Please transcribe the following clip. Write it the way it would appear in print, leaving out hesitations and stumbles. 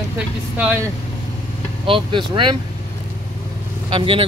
Take this tire off this rim. I'm gonna